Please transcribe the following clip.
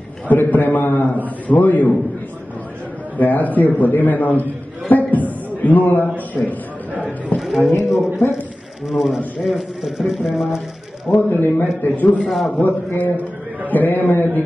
Priprema svoju kreaciju pod imenom Peps 06. A njegov Peps 06 se priprema od limete džusa, vodke, kreme.